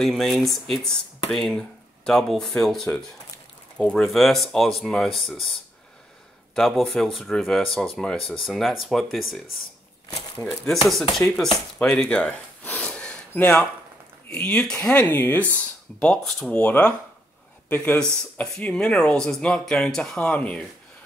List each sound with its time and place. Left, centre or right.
0.0 s speech: centre
10.6 s speech: centre
12.0 s gasp: centre
13.3 s speech: centre
15.0 s speech: left
15.5 s speech: centre
16.5 s speech: centre